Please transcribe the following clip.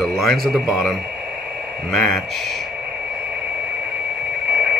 The lines at the bottom match.